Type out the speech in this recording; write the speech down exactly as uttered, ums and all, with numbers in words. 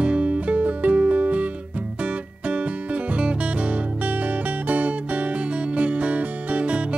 (no speech)